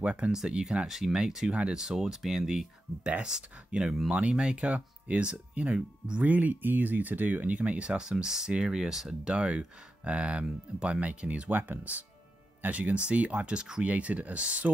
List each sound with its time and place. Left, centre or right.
0.0 s speech: right
0.8 s speech: centre; by 6.2 s right
6.2 s speech: right; by 9.3 s centre
9.3 s speech: centre